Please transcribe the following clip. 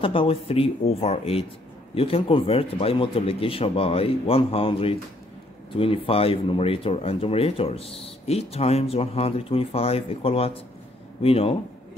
About 3 over 8? You can convert by multiplication by 125 numerator and denominators. 8 times 125 equal what? We know.